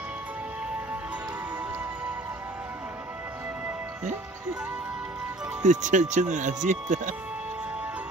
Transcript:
¿Eh? Se está echando una siesta.